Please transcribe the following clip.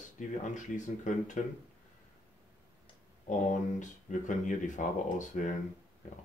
Die wir anschließen könnten. Und wir können hier die Farbe auswählen. Ja.